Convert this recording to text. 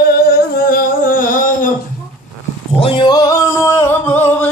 عيون.